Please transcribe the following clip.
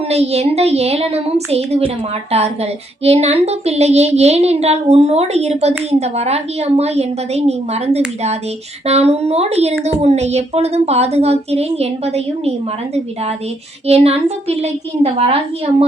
உன்னை எந்த ஏளனமும் செய்துவிட மாட்டார்கள். என் அன்பு பிள்ளையே, ஏனென்றால் உன்னோடு இருப்பது இந்த வராகி அம்மா என்பதை நீ மறந்து விடாதே. நான் உன்னோடு இருந்து உன்னை எப்பொழுதும் பாதுகாக்கிறேன் என்பதையும் நீ மறந்து விடாதே. என் அன்பு பிள்ளைக்கு இந்த வராகி அம்மா.